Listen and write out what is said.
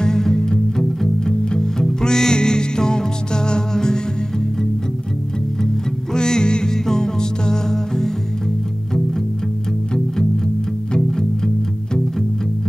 Please don't stop me. Please don't stop me.